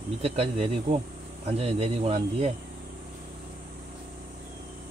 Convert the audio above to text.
밑에까지 내리고 완전히 내리고 난 뒤에.